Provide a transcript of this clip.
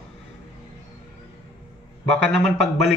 Baka naman pagbalik.